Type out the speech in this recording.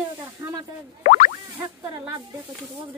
আমাকে হ্যাক করে লাভ দেখেছি।